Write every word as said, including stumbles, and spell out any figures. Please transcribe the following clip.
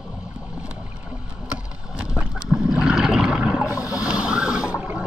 (no speech)